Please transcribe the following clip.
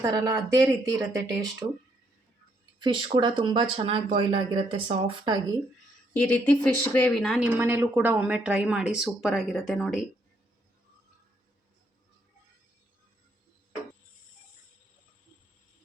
ತರಲ್ಲ, ಅದೇ ರೀತಿ ಇರುತ್ತೆ ಟೇಸ್ಟು. ಫಿಶ್ ಕೂಡ ತುಂಬ ಚೆನ್ನಾಗಿ ಬಾಯ್ಲ್ ಆಗಿರುತ್ತೆ, ಸಾಫ್ಟಾಗಿ. ಈ ರೀತಿ ಫಿಶ್ ಗ್ರೇವಿನ ನಿಮ್ಮ ಮನೇಲೂ ಕೂಡ ಒಮ್ಮೆ ಟ್ರೈ ಮಾಡಿ, ಸೂಪರಾಗಿರುತ್ತೆ ನೋಡಿ.